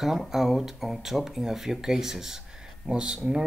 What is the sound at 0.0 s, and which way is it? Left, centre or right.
Speech, centre.